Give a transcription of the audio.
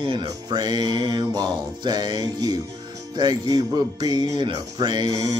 A friend. Well, thank you. Thank you for being a friend.